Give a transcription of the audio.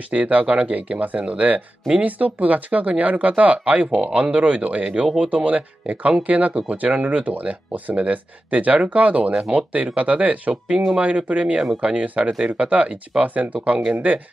していただかなきゃいけませんので、ミニストップが近くにある方、iPhone、Android、両方ともね、関係なくこちらのルートがね、おすすめです。で、JAL カードをね、持っている方で、ショッピングマイルプレミアム加入されている方、1%還元で、